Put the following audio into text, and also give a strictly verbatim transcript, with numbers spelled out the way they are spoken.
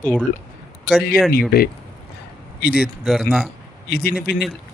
ഇപ്പോൾ കല്യാണിയുടെ. ഇതേ തുടർന്ന് ഇതിന് പിന്നിൽ.